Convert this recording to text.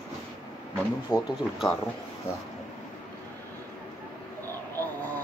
Manden fotos del carro.